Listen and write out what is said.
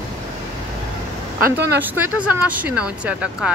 Антон, а что это за машина у тебя такая?